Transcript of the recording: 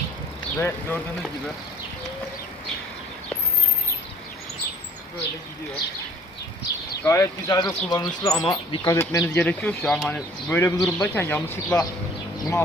Ve gördüğünüz gibi böyle gidiyor. Gayet güzel ve kullanışlı ama dikkat etmeniz gerekiyor şu an. Hani böyle bir durumdayken yanlışlıkla bunu